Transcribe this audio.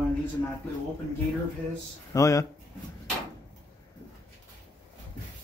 One of these in that little open gator of his. Oh, yeah.